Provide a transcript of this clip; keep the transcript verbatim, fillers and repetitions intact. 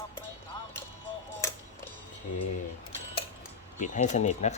โอเค ปิดให้สนิทนะ